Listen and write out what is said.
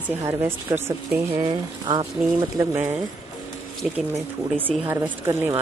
से हार्वेस्ट कर सकते हैं आप नहीं, मतलब मैं, लेकिन मैं थोड़ी सी हार्वेस्ट करने वाली।